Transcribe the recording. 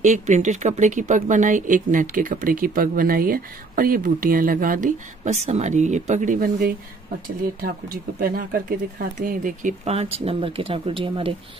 एक प्रिंटेड कपड़े की पग बनाई, एक नेट के कपड़े की पग बनाई है और ये बूटियां लगा दी। बस हमारी ये पगड़ी बन गई। और चलिए ठाकुर जी को पहना करके दिखाते हैं। देखिए 5 नंबर के ठाकुर जी हमारे।